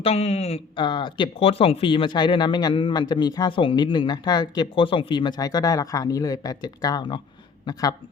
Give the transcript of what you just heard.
ต้องเก็บโค้ดส่งฟรีมาใช้ด้วยนะ ไม่งั้นมันจะมีค่าส่งนิดนึงนะ ถ้าเก็บโค้ดส่งฟรีมาใช้ก็ได้ราคานี้เลย 879 เนาะนะครับ